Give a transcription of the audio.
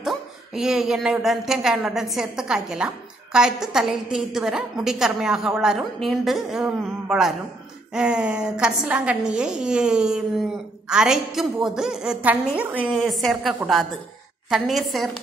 எண்ணெயுடன் தேங்காய் எண்ணெயுடன் சேர்த்து காய்க்கலாம். காய்த்து தலையில் தேய்த்து வர முடி கருமையாக வளரும், நீண்டு வளரும். கரிசலாங்கண்ணியை அரைக்கும் போது தண்ணீர் சேர்க்கக்கூடாது. தண்ணீர்.